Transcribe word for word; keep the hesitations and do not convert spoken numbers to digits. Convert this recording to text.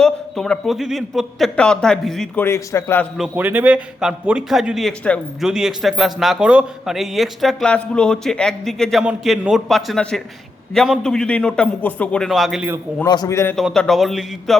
তোমরা প্রতিদিন প্রত্যেকটা অধ্যায় ভিজিট করে এক্সট্রা ক্লাসগুলো করে নেবে, কারণ পরীক্ষায় যদি এক্সট্রা যদি এক্সট্রা ক্লাস না করো, কারণ এই এক্সট্রা ক্লাসগুলো হচ্ছে একদিকে যেমন কে নোট পাচ্ছে না সে, যেমন তুমি যদি এই নোটটা মুখস্থ করে নাও আগে লিখে, কোনো অসুবিধা নেই, তোমার তো ডবল লিখতে হবে।